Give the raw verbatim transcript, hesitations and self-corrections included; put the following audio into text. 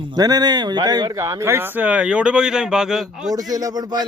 नाही नाही नाही म्हणजे काही भारी बरं का, आम्ही काहीच अं, एवढे बघितलं आम्ही बाग. गोडसेला पण पाहिलं.